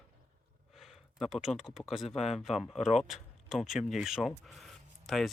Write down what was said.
Na początku pokazywałem Wam Rot, tą ciemniejszą. Ta jest